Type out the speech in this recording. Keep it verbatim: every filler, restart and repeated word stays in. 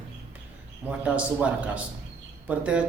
मोठा असो, बारका असो, प्रत्येक.